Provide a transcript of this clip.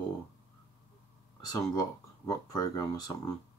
Some rock program or something.